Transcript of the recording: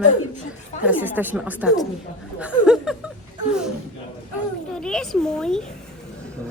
Teraz jesteśmy ostatni. Który jest mój?